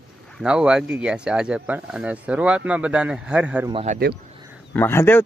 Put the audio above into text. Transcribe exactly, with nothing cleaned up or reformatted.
નવ વાગી ગયા છે આજે પણ, અને શરૂઆતમાં બધાને હર હર મહાદેવ મહાદેવ.